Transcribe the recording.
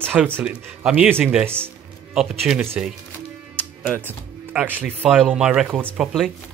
Totally, I'm using this opportunity to actually file all my records properly.